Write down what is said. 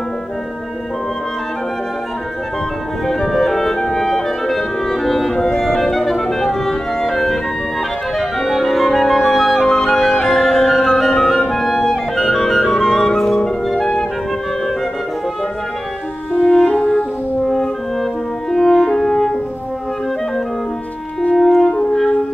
(no speech)